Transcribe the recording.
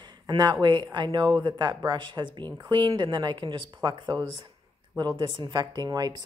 And that way I know that that brush has been cleaned, and then I can just pluck those little disinfecting wipes.